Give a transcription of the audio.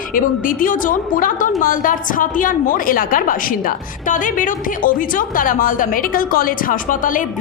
এবং দ্বিতীয় জন পুরাতন মালদার ছাতিয়ান মোড় এলাকার বাসিন্দা। তাদের বিরুদ্ধে অভিযোগ, তারা মালদা মেডিকেল কলেজ হাসপাতালে।